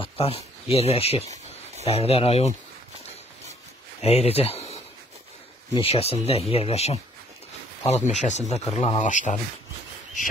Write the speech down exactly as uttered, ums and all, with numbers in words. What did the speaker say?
Yerləşir. Bərdə rayon Əyrica meşəsində yerləşən palıd meşəsində qırılan ağacların.